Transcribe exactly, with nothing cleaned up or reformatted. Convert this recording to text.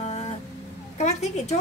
Các bác thích thì chốt.